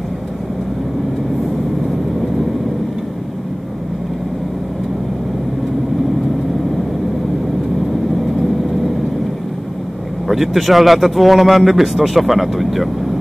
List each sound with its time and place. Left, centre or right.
10.2 s a man's voice: centre